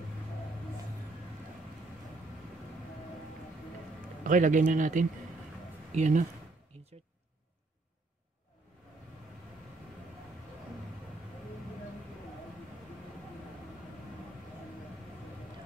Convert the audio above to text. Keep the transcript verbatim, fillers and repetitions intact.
Okay, lagay na natin. Yan na. Insert.